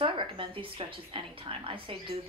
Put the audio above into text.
So I recommend these stretches anytime. I say do